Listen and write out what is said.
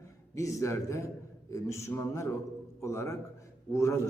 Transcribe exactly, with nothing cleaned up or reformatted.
Bizler de Müslümanlar olarak uğrarız.